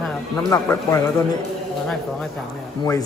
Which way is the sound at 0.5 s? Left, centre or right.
Centre.